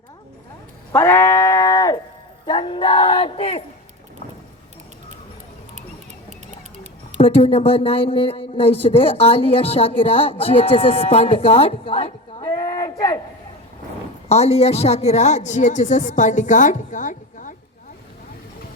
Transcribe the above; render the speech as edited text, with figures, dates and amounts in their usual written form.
Parade! Chandatis! Platoon number 9 നയിച്ചത് Alia Shakira, GHSS Pandikkad. Attention! Alia Shakira, GHSS Pandikkad.